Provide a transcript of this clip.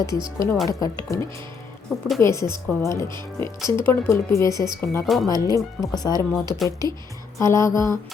తీసుకొని వడకట్టుకుని ఇప్పుడు వేసేసుకోవాలి. చింతపండు పులుపు వేసేసుకున్నాక మళ్ళీ ఒకసారి మూత పెట్టి అలాగా.